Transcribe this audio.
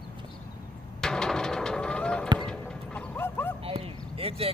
It just